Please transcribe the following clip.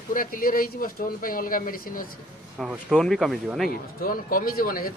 ପୁରା କ୍ଲିୟର ହେଇଯିବ। ଷ୍ଟୋନ୍ ପାଇଁ ଅଲଗା ମେଡିସିନ ଅଛି। ହଁ, ଷ୍ଟୋନ୍ ବି କମିଯିବ ନାଇଁ କି? ଷ୍ଟୋନ୍ କମିଯିବ ନାହିଁ।